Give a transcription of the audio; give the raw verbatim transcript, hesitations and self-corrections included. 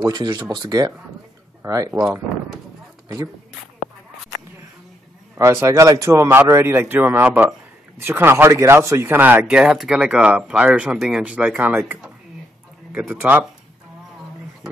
Which ones you're supposed to get. All right, well, thank you. All right, so I got like two of them out already, like three of them out, but these are kinda hard to get out, so you kinda get have to get like a plier or something and just like kinda like get the top.